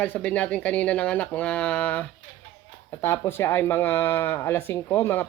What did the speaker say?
Sabihin natin kanina ng anak, mga natapos siya ay mga alas 5, mga.